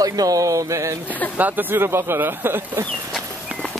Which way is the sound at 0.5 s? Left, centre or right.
Right.